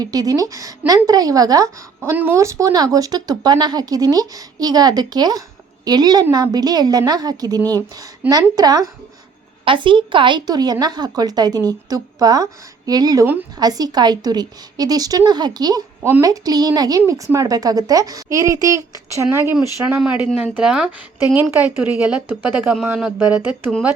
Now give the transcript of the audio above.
ಇಟ್ಟಿದ್ದೀನಿ. ನಂತರ ಇವಾಗ ಒಂದು 3 ಸ್ಪೂನ್ ಆಗುವಷ್ಟು ತುಪ್ಪನ ಹಾಕಿದ್ದೀನಿ. ಈಗ ಅದಕ್ಕೆ ಎಳ್ಳನ್ನು, ಬಿಳಿ ಎಳ್ಳನ್ನು ಹಾಕಿದ್ದೀನಿ. ನಂತರ ಹಸಿ ಕಾಯಿ ತುರಿಯನ್ನು ಹಾಕ್ಕೊಳ್ತಾ ಇದ್ದೀನಿ. ತುಪ್ಪ, ಎಳ್ಳು, ಹಸಿ ಕಾಯಿ ತುರಿ ಇದಿಷ್ಟನ್ನು ಹಾಕಿ ಒಮ್ಮೆ ಕ್ಲೀನಾಗಿ ಮಿಕ್ಸ್ ಮಾಡಬೇಕಾಗುತ್ತೆ. ಈ ರೀತಿ ಚೆನ್ನಾಗಿ ಮಿಶ್ರಣ ಮಾಡಿದ ನಂತರ ತೆಂಗಿನಕಾಯಿ ತುರಿಗೆಲ್ಲ ತುಪ್ಪದ ಘಮ ಅನ್ನೋದು ಬರುತ್ತೆ. ತುಂಬ.